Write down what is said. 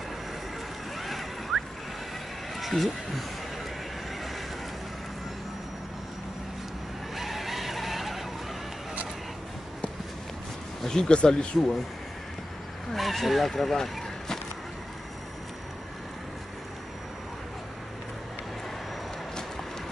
Sceso. La 5 sta lì su, eh. Sì. Dall'altra parte.